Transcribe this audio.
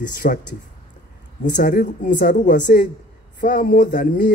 Destructive. Musarurwa said, far more than mere